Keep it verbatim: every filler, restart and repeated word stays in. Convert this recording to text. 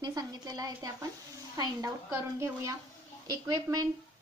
सांगितलेलं आहे, ते आपण फाइंड आउट करून घेऊया. इक्विपमेंट.